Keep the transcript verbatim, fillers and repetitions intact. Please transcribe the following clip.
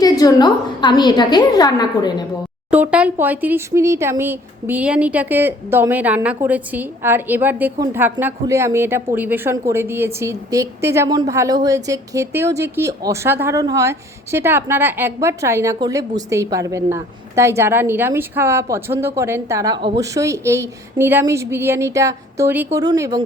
এর জন্য আমি এটাকে রান্না করে নেব। টোটাল পঁয়ত্রিশ মিনিট আমি বিরিয়ানিটাকে দমে রান্না করেছি। আর এবার দেখুন, ঢাকনা খুলে আমি এটা পরিবেশন করে দিয়েছি। দেখতে যেমন ভালো হয়েছে, খেতেও যে কি অসাধারণ হয় সেটা আপনারা একবার ট্রাই না করলে বুঝতেই পারবেন না। তাই যারা নিরামিষ খাওয়া পছন্দ করেন তারা অবশ্যই এই নিরামিষ বিরিয়ানিটা তৈরি করুন এবং।